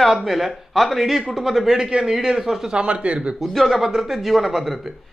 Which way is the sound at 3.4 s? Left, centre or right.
Centre.